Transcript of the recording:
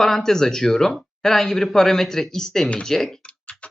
Parantez açıyorum. Herhangi bir parametre istemeyecek.